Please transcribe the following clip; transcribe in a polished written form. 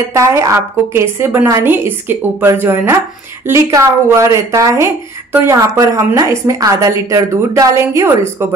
रहता है, आपको कैसे बनानी इसके ऊपर जो है ना लिखा हुआ रहता है। तो यहाँ पर हम ना इसमें आधा लीटर दूध डालेंगे और इसको।